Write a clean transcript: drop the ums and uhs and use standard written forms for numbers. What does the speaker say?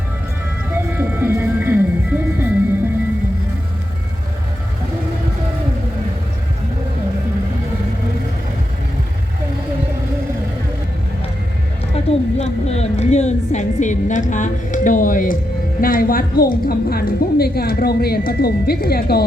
ความสุขให้ลังเขาความเศร้าให้สลาย ปทุมลำเพลินเยินแสงสินนะคะ โดยนายวัดวงคำพันธ์ผู้อำนวยการโรงเรียนปทุมวิทยากร